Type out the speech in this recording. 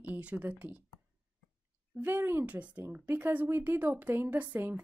e to the t. Very interesting, because we did obtain the same